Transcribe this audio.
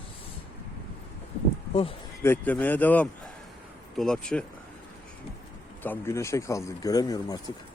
Oh, beklemeye devam. Dolapçı tam güneşe kaldı. Göremiyorum artık.